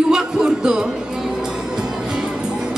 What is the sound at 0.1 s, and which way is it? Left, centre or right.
Music, centre.